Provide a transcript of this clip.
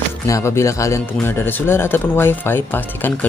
Nah, apabila kalian pengguna dari seluler ataupun WiFi, pastikan.